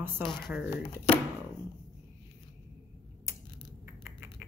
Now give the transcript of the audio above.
Also heard.